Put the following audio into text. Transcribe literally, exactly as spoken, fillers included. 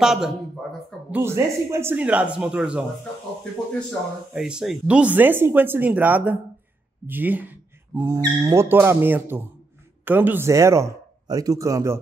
Vai, vai ficar bom. duzentos e cinquenta cilindradas esse motorzão. Vai ficar top, tem potencial, né? É isso aí. duzentos e cinquenta cilindrada de motoramento. Câmbio zero, ó. Olha aqui o câmbio, ó.